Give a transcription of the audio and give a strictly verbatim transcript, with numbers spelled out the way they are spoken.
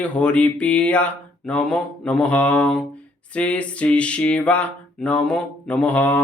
হরিপ্রিয়া নমো নমঃ। শ্রী শ্রী শিবা নমো নমঃ।